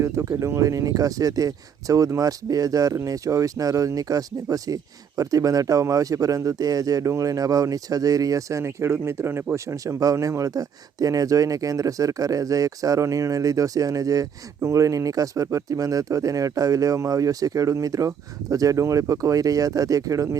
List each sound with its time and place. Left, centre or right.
0.0 s speech: right